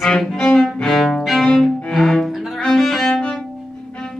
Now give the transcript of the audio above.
Up, another up.